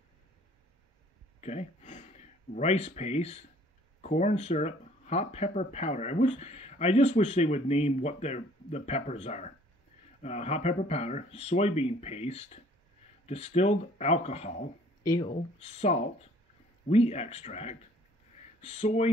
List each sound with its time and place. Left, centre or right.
1.4 s speech: centre